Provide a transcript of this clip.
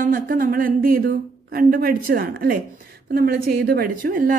എന്നൊക്കെ നമ്മൾ എന്ത് ചെയ്തു? കണ്ടു പഠിച്ചതാണ് അല്ലേ? അപ്പം നമ്മൾ ചെയ്തു പഠിച്ചു. എല്ലാ.